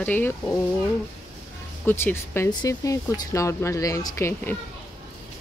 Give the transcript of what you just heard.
और कुछ एक्सपेंसिव हैं, कुछ नॉर्मल रेंज के हैं।